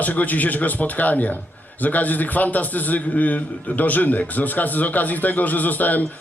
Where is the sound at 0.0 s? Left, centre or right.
Left.